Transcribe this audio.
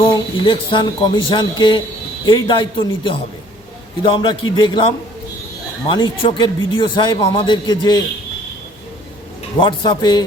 এবং ইলেকশন কমিশনকে এই দায়িত্ব নিতে হবে। কিন্তু আমরা কি দেখলাম, মানিকচকের বিডিও সাহেব আমাদেরকে যে হোয়াটসঅ্যাপে